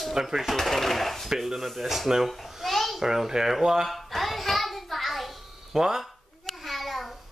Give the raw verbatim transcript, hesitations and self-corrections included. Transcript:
I'm pretty sure it's gonna be building a desk now around here. What? I had a bye. What? Hello.